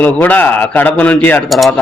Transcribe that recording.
కూడా కడప నుంచి అటు తర్వాత.